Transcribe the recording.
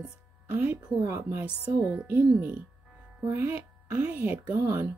I pour out my soul in me, for I had gone.